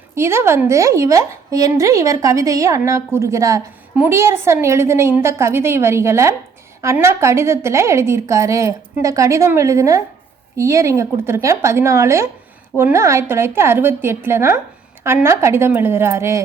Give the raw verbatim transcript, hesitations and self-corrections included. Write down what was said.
இதை வந்து இவர் என்று இவர் கவிதையை அண்ணா கூறுகிறார். முடியரசன் எழுதின இந்த கவிதை வரிகளை அண்ணா கடிதத்தில் எழுதியிருக்காரு. இந்த கடிதம் எழுதின இயர் இங்கே கொடுத்துருக்கேன், பதினாலு ஒன்று ஆயிரத்தி தொள்ளாயிரத்தி அறுபத்தி எட்டில் தான் அண்ணா கடிதம் எழுதுகிறாரு.